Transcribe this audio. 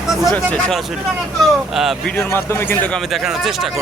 উঠাচ্ছে সরাসরি ভিডিওর মাধ্যমে কিন্তু আমি দেখানোর চেষ্টা করছি।